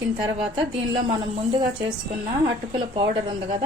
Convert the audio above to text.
తర్వాత దీనిలో మనం ముందుగా చేసుకున్న అటుకుల పౌడర్ ఉంది కదా,